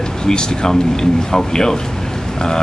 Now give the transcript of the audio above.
The police to come and help you out.